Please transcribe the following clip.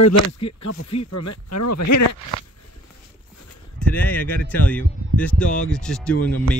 Let's get a couple feet from it. I don't know if I hit it. Today, I gotta tell you, this dog is just doing amazing.